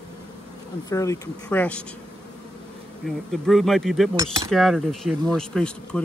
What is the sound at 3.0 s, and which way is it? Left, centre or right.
Speech, centre.